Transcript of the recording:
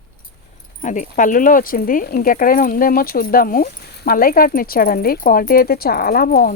అది పళ్ళులో వచ్చింది. ఇంకెక్కడైనా ఉందేమో చూద్దాము. మలై కాటన్ ఇచ్చాడండి. క్వాలిటీ అయితే చాలా బాగుంది.